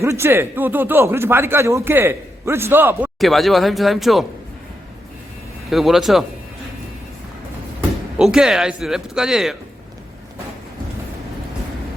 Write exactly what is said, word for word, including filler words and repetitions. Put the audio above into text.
그렇지. 또, 또, 또. 그렇지. body까지. 오케이. 그렇지. 더. 오케이. 마지막 삼십 초, 삼십 초. 계속 몰아쳐. 오케이. Nice. 레프트까지.